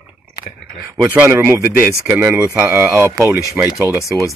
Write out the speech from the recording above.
Technically. We're trying to remove the disc, and then our Polish mate told us it was